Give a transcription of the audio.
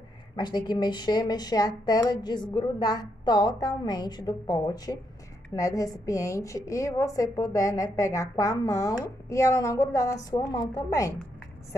Mas tem que mexer, mexer até ela desgrudar totalmente do pote, né, do recipiente, e você puder, né, pegar com a mão e ela não grudar na sua mão também.